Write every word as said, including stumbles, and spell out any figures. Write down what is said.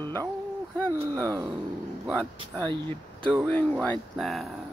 Hello, hello. What are you doing right now?